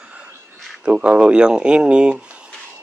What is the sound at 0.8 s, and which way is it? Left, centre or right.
Speech, right.